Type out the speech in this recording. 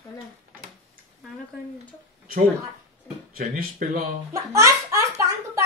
Mangler kun to. To tennisspillere. Men også banko.